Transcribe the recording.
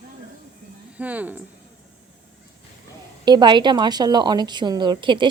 এই বাড়িটা মাশাআল্লাহ অনেক সুন্দর। খেতে।